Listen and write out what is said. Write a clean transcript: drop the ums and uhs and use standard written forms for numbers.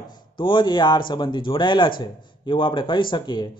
તો જ એ આર સંબંધથી જોડાયેલા છે એવું આપણે કહી શકીએ.